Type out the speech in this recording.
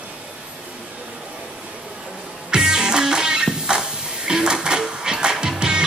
(no speech)